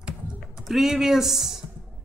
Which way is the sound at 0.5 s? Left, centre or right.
Centre.